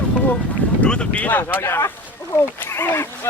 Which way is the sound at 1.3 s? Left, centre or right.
Left.